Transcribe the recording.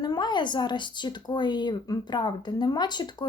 Немає зараз чіткої правди, нема чіткої.